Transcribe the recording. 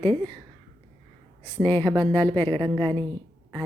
స్నేహబంధాలు పెరగడం కానీ.